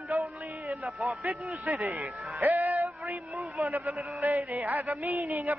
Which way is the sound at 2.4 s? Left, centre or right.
Right.